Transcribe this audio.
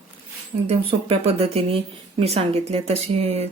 एकदम सोप्या पद्धतीने मी सांगितले तशी.